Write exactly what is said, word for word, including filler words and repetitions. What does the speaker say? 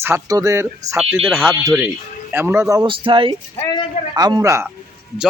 ছাত্রদের ছাত্রীদের হাত ধরেই। এমন অবস্থায় আমরা।